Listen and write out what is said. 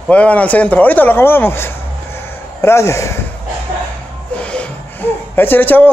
Vuelvan al centro. Ahorita lo acomodamos. Gracias. Échale, chavos.